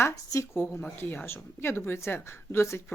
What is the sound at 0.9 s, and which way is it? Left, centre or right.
A woman's voice, left.